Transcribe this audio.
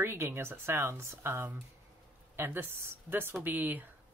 Intriguing as it sounds. And this will be